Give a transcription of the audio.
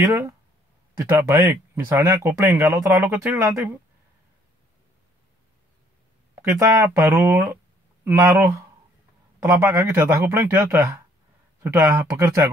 Tidak baik. Misalnya kopling, kalau terlalu kecil nanti kita baru naruh telapak kaki di atas kopling, dia sudah bekerja.